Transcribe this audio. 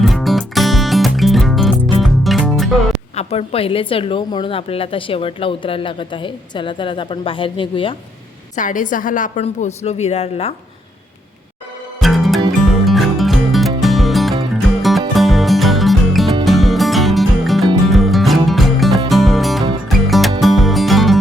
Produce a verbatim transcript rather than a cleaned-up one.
आपण पहिले चढलो म्हणून आपल्याला आता शेवटला उतरायला लागत आहे. चला तर आता आपण बाहेर निघूया. साडेसहाला आपण पोहोचलो विरारला.